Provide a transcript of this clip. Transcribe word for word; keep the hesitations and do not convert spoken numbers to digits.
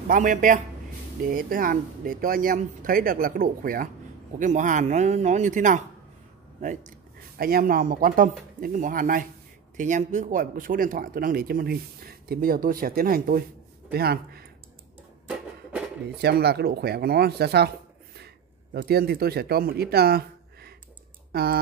ba mươi ampe để tôi hàn để cho anh em thấy được là cái độ khỏe của cái mỏ hàn nó nó như thế nào. Đấy, anh em nào mà quan tâm đến cái mỏ hàn này thì anh em cứ gọi một cái số điện thoại tôi đang để trên màn hình. Thì bây giờ tôi sẽ tiến hành tôi tôi hàn để xem là cái độ khỏe của nó ra sao. Đầu tiên thì tôi sẽ cho một ít uh, à,